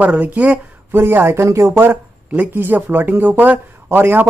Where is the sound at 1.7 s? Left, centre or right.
Right.